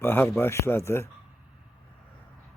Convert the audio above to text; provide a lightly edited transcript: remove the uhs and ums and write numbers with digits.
Bahar başladı.